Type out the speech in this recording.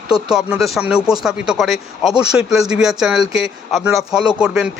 তথ্য আপনাদের সামনে উপস্থাপিত করে। অবশ্যই প্লেস ডিভিআর চ্যানেলকে আপনারা ফলো করবেন।